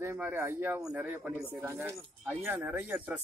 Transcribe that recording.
அதே மாதிரி ஐயாவும் நிறைய பணிகள் செய்கிறாங்க. ஐயா நிறைய ட்ரஸ்ட்.